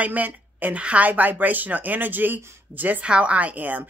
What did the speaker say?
And high vibrational energy, just how I am.